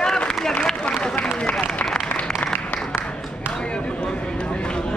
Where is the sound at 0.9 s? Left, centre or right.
Left.